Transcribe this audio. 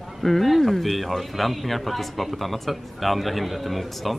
Att vi har förväntningar på att det ska vara på ett annat sätt. Det andra hindret är motstånd.